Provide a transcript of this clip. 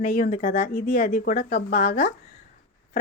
నెయ్యి ఉంది కదా, ఇది అది కూడా బాగా.